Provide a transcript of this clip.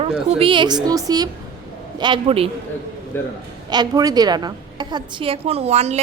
খুবই এক্সক্লুসিভ। 1 ভরি, 1 ভরি 1.5 আনা। দেখাচ্ছি এখন ওয়ান।